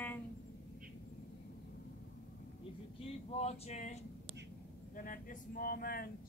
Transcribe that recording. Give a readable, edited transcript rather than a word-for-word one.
If you keep watching, then at this moment,